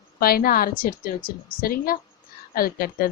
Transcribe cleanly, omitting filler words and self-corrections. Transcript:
ஃபைனாக அரைச்சி எடுத்து வச்சிடணும். சரிங்களா? அதுக்கு அடுத்தது.